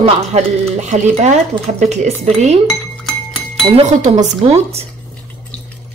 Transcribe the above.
مع هالحليبات وحبة الاسبرين وبنخلطه مزبوط.